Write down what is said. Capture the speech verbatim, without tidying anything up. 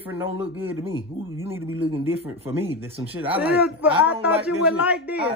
Don't look good to me. Ooh, you need to be looking different for me. There's some shit I like. But I, I thought like you would like this.